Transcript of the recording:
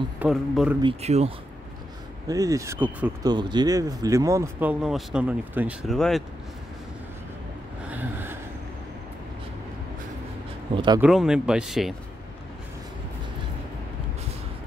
Барбекю. Видите, сколько фруктовых деревьев, лимонов полно, в основном никто не срывает. Вот огромный бассейн.